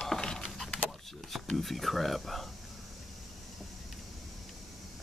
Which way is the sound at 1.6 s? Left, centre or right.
Centre.